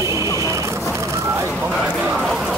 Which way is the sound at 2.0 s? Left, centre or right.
Centre.